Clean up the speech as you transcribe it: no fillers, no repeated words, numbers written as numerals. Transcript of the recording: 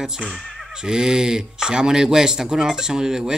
Cazzo. Sì, siamo nel West, ancora una volta siamo nel West.